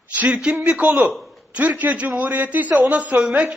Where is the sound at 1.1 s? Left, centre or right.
Centre.